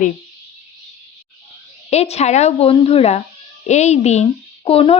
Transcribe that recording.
এছাড়াও বন্ধুরা, এই দিন কোনো